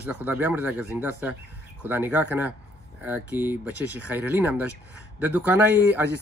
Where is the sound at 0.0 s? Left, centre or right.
Centre.